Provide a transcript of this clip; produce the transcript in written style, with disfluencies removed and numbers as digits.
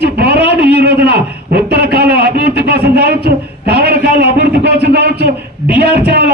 పోరాడి ఈ రోజున ఉత్తర కాలువ అభివృద్ధి కోసం కావచ్చు, కావలి కాలువ అభివృద్ధి కోసం కావచ్చు, డిఆర్ ఛానల్.